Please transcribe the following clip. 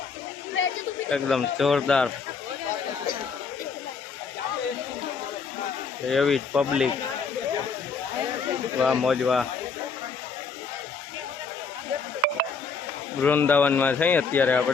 એકદમ જોરદાર એવી જ પબ્લિક. વાહ મોજ વાહ. વૃંદાવનમાં છે અત્યારે આપણે.